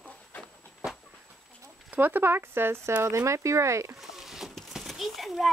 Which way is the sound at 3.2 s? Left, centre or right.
Right.